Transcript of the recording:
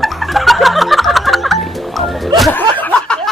Ya Allah.